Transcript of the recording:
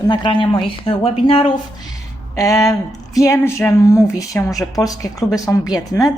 Nagrania moich webinarów. Wiem, że mówi się, że polskie kluby są biedne.